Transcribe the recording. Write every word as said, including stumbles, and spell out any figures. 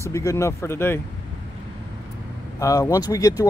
This will be good enough for today. Uh, once we get through